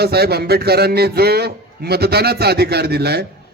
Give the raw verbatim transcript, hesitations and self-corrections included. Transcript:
साहेब आंबेडकरांनी जो मतदानाचा अधिकार दिलाय.